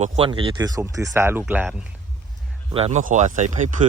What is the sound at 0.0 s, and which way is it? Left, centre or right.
Speech, centre.